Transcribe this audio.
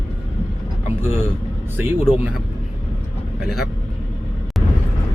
อำเภอศรีอุดมนะครับ ไปเลยครับ